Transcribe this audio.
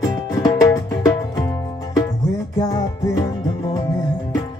Wake up in the morning.